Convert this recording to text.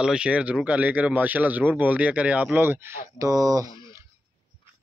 Share ज़रूर कर लिया करो, माशाल्लाह ज़रूर बोल दिया करें आप लोग। तो।